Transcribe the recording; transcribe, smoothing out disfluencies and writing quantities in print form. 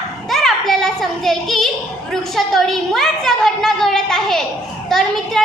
तर आपल्याला समजेल की वृक्षतोडीमुळेच या घटना घडत आहेत. तर मित्रांनो.